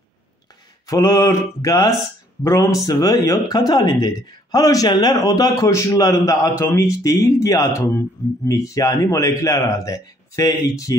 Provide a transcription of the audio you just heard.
Flor gaz, brom sıvı, iyot katı halindeydi. Halojenler oda koşullarında atomik değil diatomik, yani moleküler halde. F2,